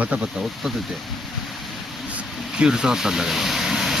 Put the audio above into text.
バタバタ音立てて、すっげえうるさかったんだけど。